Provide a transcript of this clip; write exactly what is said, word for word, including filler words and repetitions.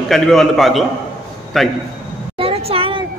கண்டிப்பாக வந்து பார்க்கலாம். Thank you. Channel.